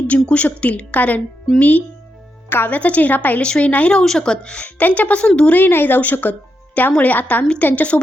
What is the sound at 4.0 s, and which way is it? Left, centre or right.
Speech, centre.